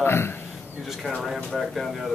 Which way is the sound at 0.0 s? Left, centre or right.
Left.